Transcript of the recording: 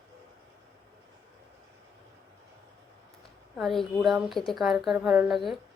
আর এই গুড় আম খেতে কার কার ভালো লাগে?